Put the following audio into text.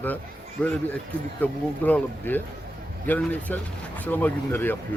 Böyle bir etkinlikte bulunduralım diye geleneksel sılama günleri yapıyor.